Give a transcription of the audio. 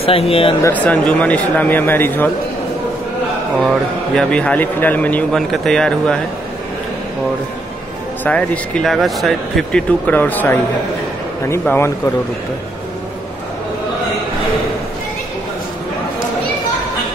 ऐसा ही है अंदर से अंजुमन इस्लामिया मैरिज हॉल, और यह अभी हाल ही फिलहाल में न्यू बन के तैयार हुआ है और शायद इसकी लागत शायद 52 करोड़ से आई है, यानी 52 करोड़ रुपए।